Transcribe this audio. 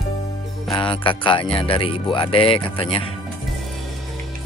Kakaknya dari Ibu Ade katanya.